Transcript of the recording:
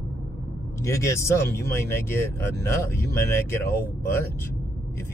You get some. You might not get enough. You might not get a whole bunch. If